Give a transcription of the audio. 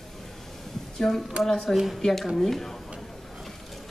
Yo, hola, soy tía Camille.